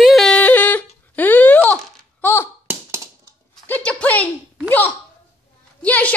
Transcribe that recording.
Oh. Get the pen. No. Yes.